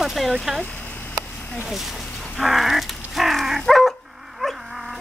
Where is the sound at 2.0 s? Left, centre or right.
Centre.